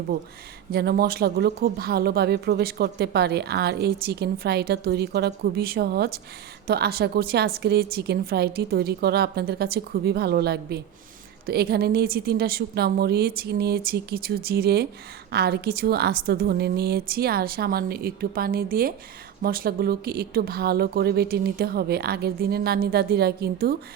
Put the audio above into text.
যেন মশলাগুলো খুব ভালোভাবে প্রবেশ করতে পারে। আর এই চিকেন ফ্রাইটা তৈরি করা খুবই সহজ। তো আশা করছি আজকের এই চিকেন ফ্রাইটি তৈরি করা আপনাদের কাছে খুবই ভালো লাগবে। তো এখানে নিয়েছি 3টা শুকনা মরিচ, নিয়েছি কিছু জিরে আর কিছু আস্ত ধনে নিয়েছি, আর সামান্য একটু পানি দিয়ে মশলাগুলোকে একটু ভালো করে বেটে নিতে হবে। আগের দিনে নানি দাদিরা কিন্তু